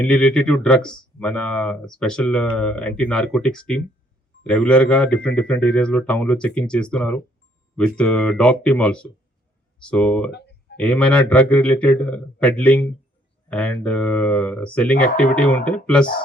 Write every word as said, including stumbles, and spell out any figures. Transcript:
Mainly related to drugs మన special anti narcotics team రెగ్యులర్గా different different ఏరియాస్లో టౌన్లో చెకింగ్ చేస్తున్నారు with dog team also. So ఏమైనా drug related peddling and selling activity ఉంటే plus.